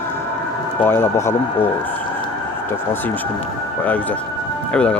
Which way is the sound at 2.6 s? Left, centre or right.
Centre.